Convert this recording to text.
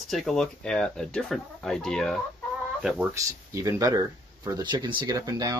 Let's take a look at a different idea that works even better for the chickens to get up and down.